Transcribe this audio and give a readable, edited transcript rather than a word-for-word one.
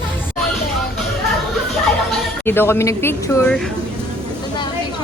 Hindi daw kami nagpicture.